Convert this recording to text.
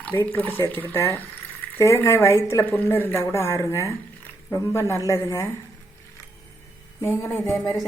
Beetroot சேர்த்துக்கிட்டேன். தேங்காய் வயிற்றுல புண்ணு இருந்தால் கூட ஆறுங்க, ரொம்ப நல்லதுங்க. நீங்களும் இதேமாரி.